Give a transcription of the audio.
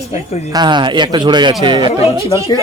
হ্যাঁ হ্যাঁ, এই একটা ঝরে গেছে, একটা।